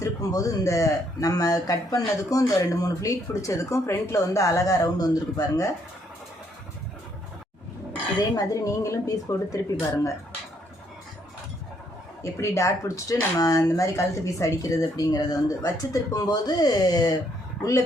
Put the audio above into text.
திருப்பும்போது இந்த நம்ம கட் பண்ணதுக்கும் இந்த 2-3 ஃப்ளீட் பிடிச்சதுக்கும் ஃப்ரண்ட்டில் வந்து அழகாக ரவுண்டு வந்திருக்கு பாருங்கள். இதே மாதிரி நீங்களும் பீஸ் போட்டு திருப்பி பாருங்கள். எப்படி டாட் பிடிச்சிட்டு நம்ம இந்த மாதிரி கழுத்து பீஸ் அடிக்கிறது அப்படிங்கிறத வந்து வச்சு திருப்பும்போது உள்ள.